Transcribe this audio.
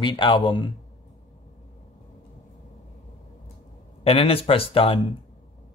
Delete album. And then just press done.